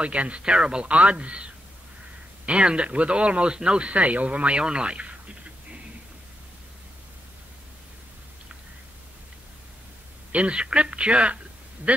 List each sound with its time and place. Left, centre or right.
0.0 s speech: right
10.3 s speech: right